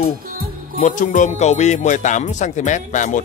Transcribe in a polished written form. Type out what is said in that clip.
Một trung đôm cầu bi 18 cm và một.